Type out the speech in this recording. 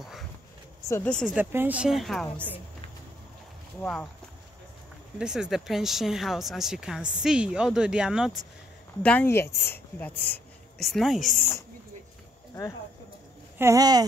So this is the pension house. Wow. This is the pension house, as you can see, although they are not done yet, but it's nice.